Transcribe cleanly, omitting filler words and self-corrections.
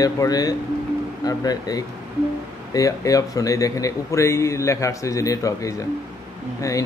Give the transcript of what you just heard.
এরপরে আপনার এই এই অপশন, এই দেখেন উপরেই লেখা আসছে যে নেটওয়ার্ক, এই যে হ্যাঁ।